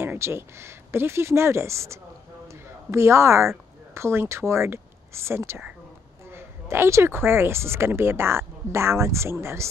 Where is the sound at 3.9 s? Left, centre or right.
Right.